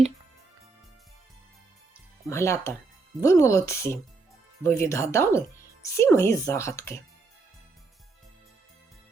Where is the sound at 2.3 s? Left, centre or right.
Centre.